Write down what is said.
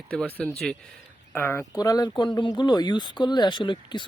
দেখতে পাচ্ছেন যে কোরালের কন্ডোমগুলো ইউজ করলে আসলে কিছু।